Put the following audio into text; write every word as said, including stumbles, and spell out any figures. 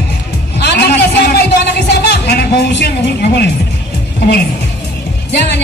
Anaknya siapa itu? Anaknya siapa? Anak bawah usia nggak boleh, nggak boleh. Nggak boleh. Jangan.